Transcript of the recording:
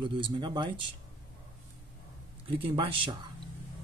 2 MB. Clique em baixar.